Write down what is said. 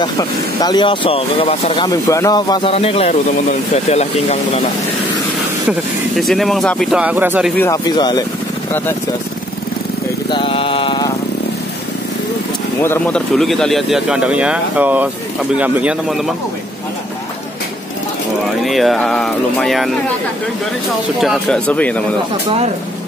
Kalioso ke pasar kambing. Bano pasarannya keliru teman-teman. Badalah kingkang tenan. Di sini emang sapi tok, aku rasa review sapi soalnya. Rata jos. Oke, kita muter-muter dulu, kita lihat-lihat kandangnya, oh, kambing-kambingnya teman-teman. Wah, ini ya lumayan sudah agak sepi teman-teman.